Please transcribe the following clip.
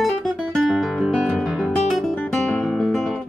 (no speech)